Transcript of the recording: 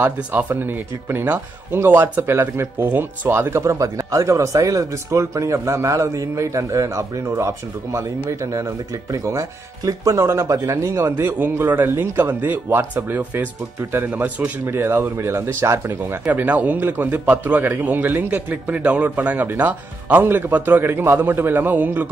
This ஆஃபர்னு நீங்கள் click பண்ணீங்கன்னா உங்கள் வாட்ஸ்அப் எல்லாத்துக்குமே போகும். ஸோ அதுக்கப்புறம் பார்த்தீங்கன்னா அதுக்கப்புறம் சைடில் இப்படி ஸ்க்ரோல் பண்ணீங்க அப்படின்னா மேலே வந்து invite and earn அப்படின்னு ஒரு ஆப்ஷன் இருக்கும். அந்த invite and earn வந்து கிளிக் பண்ணிக்கோங்க. கிளிக் பண்ண உடனே பார்த்தீங்கன்னா நீங்கள் வந்து உங்களோட லிங்கை வந்து வாட்ஸ்அப்லையோ ஃபேஸ்புக், ட்விட்டர் இந்த மாதிரி சோஷியல் மீடியா ஏதாவது ஒரு மீடியாவில் வந்து ஷேர் பண்ணிக்கோங்க. அப்படின்னா உங்களுக்கு வந்து 10 ரூபா கிடைக்கும். உங்கள் லிங்கை கிளிக் பண்ணி டவுன்லோட் பண்ணாங்க அப்படின்னா அவங்களுக்கு 10 ரூபா கிடைக்கும். அது மட்டும் இல்லாமல் உங்களுக்கு